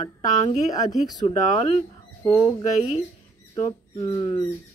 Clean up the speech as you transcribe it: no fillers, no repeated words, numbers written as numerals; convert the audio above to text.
टांगे अधिक सुडौल हो गई तो।